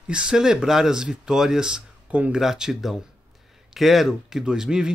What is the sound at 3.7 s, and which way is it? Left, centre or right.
Speech, centre.